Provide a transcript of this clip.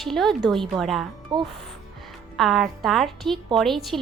ছিল দই বড়া, উফ! আর তার ঠিক পরেই ছিল।